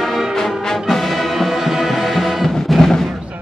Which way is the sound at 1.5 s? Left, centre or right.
Centre.